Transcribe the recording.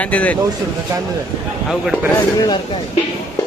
कांदे जाईल. 900 रुपये कांदे झाले. अवघड परिस्थिती. काय मिळणार काय?